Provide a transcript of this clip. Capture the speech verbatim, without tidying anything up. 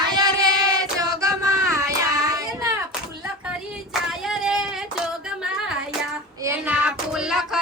રે જોગમાયા. એના ફૂલ ખરી જાય રે જોગમાયા. એના ફૂલ.